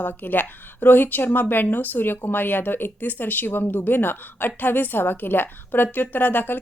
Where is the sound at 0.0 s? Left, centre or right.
Left.